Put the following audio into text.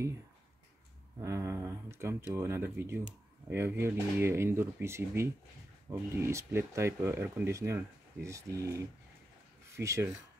Welcome to another video. I have here the indoor PCB of the split type air conditioner. This is the Fisher.